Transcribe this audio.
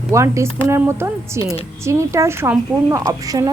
1 টিস্পুনের মতন চিনি। চিনিটা সম্পূর্ণ অপশনাল।